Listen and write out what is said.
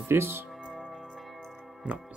This? No.